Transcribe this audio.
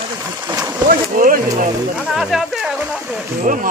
আছে, আছে, এখন আছে।